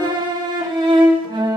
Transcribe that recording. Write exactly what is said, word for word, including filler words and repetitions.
(no speech)